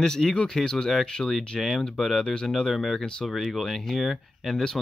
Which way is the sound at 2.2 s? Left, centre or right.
Centre.